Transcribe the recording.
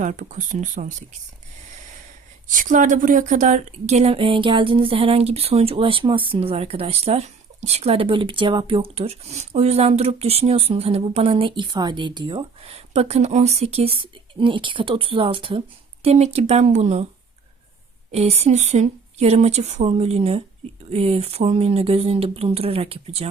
Çarpı kosinüs 18. Şıklarda buraya kadar geldiğinizde herhangi bir sonuca ulaşmazsınız arkadaşlar. Şıklarda böyle bir cevap yoktur. O yüzden durup düşünüyorsunuz, hani bu bana ne ifade ediyor? Bakın 18'in 2 katı 36. Demek ki ben bunu sinüsün yarım açı formülünü göz önünde bulundurarak yapacağım.